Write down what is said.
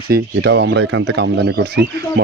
এটাও আমরা এখান থেকে আমদানি করছি।